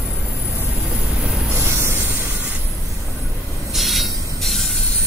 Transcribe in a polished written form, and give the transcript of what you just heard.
(no speech)